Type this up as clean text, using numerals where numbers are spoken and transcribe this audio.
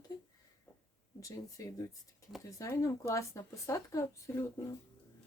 Джинси йдуть з таким дизайном. Класна посадка абсолютно.